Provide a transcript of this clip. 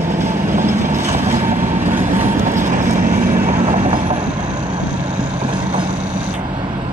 (no speech)